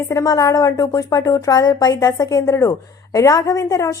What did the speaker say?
సినిమాలు ఆడవంటూ పుష్ప 2 ట్రైలర్ పై దర్శకేంద్రుడు రాఘవేంద్రరావు.